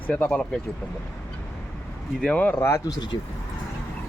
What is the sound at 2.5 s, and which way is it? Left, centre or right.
Speech, left.